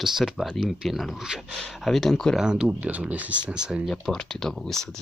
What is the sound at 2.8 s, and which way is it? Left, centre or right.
Speech, right.